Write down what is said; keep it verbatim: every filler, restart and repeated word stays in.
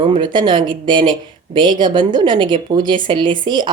ಮೃತನಾಗಿದ್ದೇನೆ. ಬೇಗ ಬಂದು ನನಗೆ ಪೂಜೆ ಸಲ್ಲಿಸಿ.